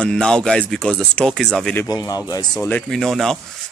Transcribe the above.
Now guys, because the stock is available now guys. So let me know now.